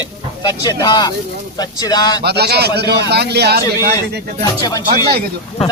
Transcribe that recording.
710, 710. बदला काय? 715, चांगली 720, 725. बदला आहे का तो?